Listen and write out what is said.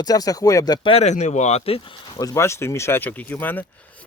Оця вся хвоя буде перегнивати. Ось бачите, мішечок, який в мене.